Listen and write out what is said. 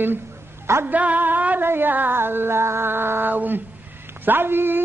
أقدار يا الله.